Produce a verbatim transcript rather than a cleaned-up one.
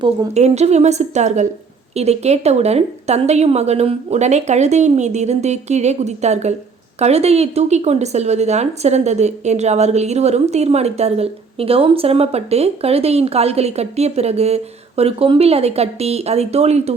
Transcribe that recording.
போகும் என்று விமர்சித்தார்கள். இதை கேட்டவுடன் தந்தையும் மகனும் உடனே கழுதையின் மீது இருந்து கீழே குதித்தார்கள். கழுதையை தூக்கி கொண்டு செல்வதுதான் சிறந்தது என்று அவர்கள் இருவரும் தீர்மானித்தார்கள். மிகவும் சிரமப்பட்டு கழுதையின் கால்களை கட்டிய பிறகு ஒரு கொம்பில் அதை கட்டி அதை தோளில்.